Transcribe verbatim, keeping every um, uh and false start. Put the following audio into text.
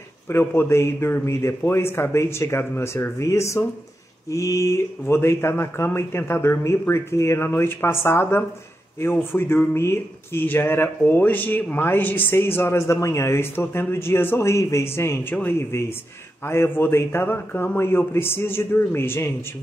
Para eu poder ir dormir depois. Acabei de chegar do meu serviço e vou deitar na cama e tentar dormir, porque na noite passada eu fui dormir, que já era hoje, mais de seis horas da manhã. Eu estou tendo dias horríveis, gente, horríveis. Aí eu vou deitar na cama e eu preciso de dormir, gente.